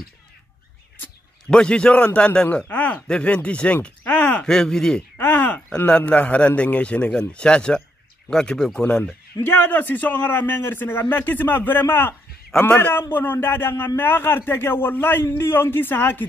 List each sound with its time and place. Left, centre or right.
1.5 s a man's voice: centre
3.4 s a sound: left
4.5 s speech: centre
5.1 s a sound: left
5.9 s a man's voice: left
9.4 s a man's voice: left